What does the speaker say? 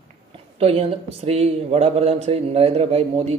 તો અહીંયા શ્રી વડાપ્રધાન શ્રી નરેન્દ્રભાઈ મોદી.